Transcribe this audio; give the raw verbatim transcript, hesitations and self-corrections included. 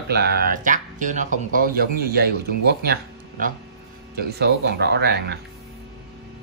Rất là chắc chứ nó không có giống như dây của Trung Quốc nha. Đó, chữ số còn rõ ràng nè.